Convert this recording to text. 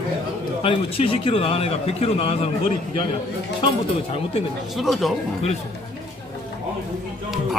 아니 뭐 70kg 나가는 애가 100kg 나가는 사람 머리 비교하면 처음부터 그거 잘못된 거잖아요. 쓰러져. 그렇죠.